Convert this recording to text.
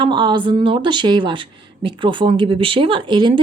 Tam ağzının orada şey var. Mikrofon gibi bir şey var. Elinde.